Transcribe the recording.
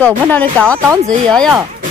Cổ mất nó cả tón gì vậy?